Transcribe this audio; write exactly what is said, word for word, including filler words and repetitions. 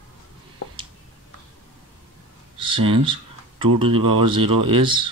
Since two to the power zero is